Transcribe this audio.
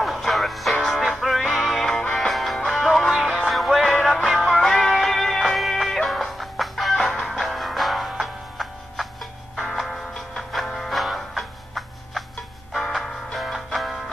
Soldier at 63. No easy way to be free.